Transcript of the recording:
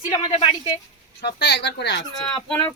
ছিল আমাদের বাড়িতে। সপ্তাহে একবার করে আসছে। 15।